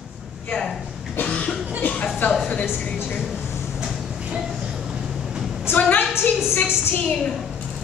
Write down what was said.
Yeah, I felt for this creature. So in 1916,